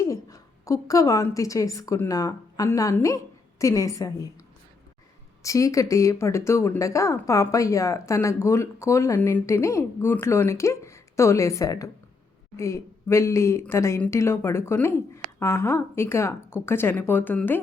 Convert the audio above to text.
కుక్క వాంతి చేసుకున్న అన్నాన్ని తినేశాయి. చీకటి పడుతూ ఉండగా పాపయ్య తన కోళ్ళన్నింటినీ గూట్లోనికి తోలేశాడు. వెళ్ళి తన ఇంటిలో పడుకొని, ఆహా, ఇక కుక్క చనిపోతుంది.